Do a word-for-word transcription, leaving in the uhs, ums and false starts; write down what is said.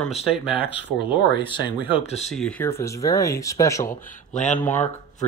From EstateMax for Lori saying we hope to see you here for this very special landmark.